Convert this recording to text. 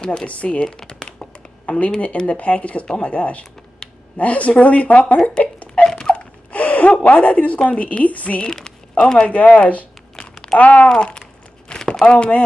Maybe I can see it. I'm leaving it in the package because, oh my gosh, that's really hard. Why did I think this was going to be easy? Oh my gosh. Oh man.